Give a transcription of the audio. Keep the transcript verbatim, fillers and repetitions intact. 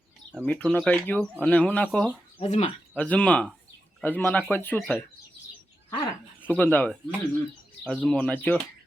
આ મીઠું નખાઈ ગયું અને હું નાખો? અજમા. અજમા. અજમા નાખવાથી શું થાય? હારા. સુગંધ આવે. હમ હમ. અજમો નાખ્યો.